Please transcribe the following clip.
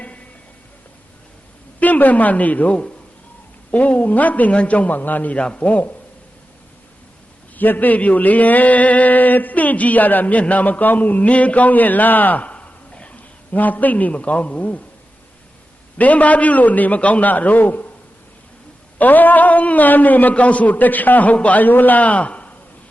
သင်ဘယ်မှာနေတော့။ အိုး ငါသင်္ကန်းကျောင်းမှာ ငါနေတာပေါ့။ ရသေ့ပျိုလေးရဲ့၊ သင့်ကြည့်ရတာ မျက်နှာမကောင်းဘူး၊ နေကောင်းရဲ့လား။ ငါသိပ်နေမကောင်းဘူး။ သင်ဘာပြုလို့နေမကောင်းတာတော့။ အိုး ငါနေမကောင်းဆို တခြားဟုတ်ပါရောလား။